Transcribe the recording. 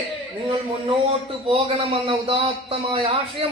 നിങ്ങൾ മുന്നോട്ട് പോകണമെന്ന ഉദാത്തമായ ആശയം.